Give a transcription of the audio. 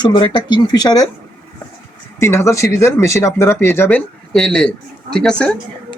সুন্দর একটা কিংফিশারের 3000 সিরিজের মেশিন আপনারা পেয়ে যাবেন এলে, ঠিক আছে।